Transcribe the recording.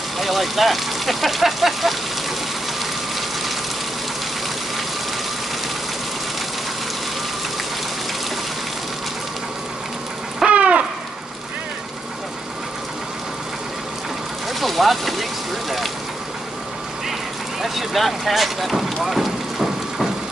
How you like that? There's a lot that leaks through that. That should not pass that much water.